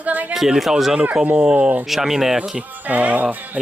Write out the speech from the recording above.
Que ele tá usando como chaminé aqui.